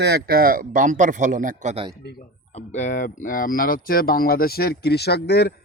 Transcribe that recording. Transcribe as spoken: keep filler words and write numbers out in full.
একটা বাম্পার ফলন এক কথায়। আহ, আপনার হচ্ছে বাংলাদেশের কৃষকদের।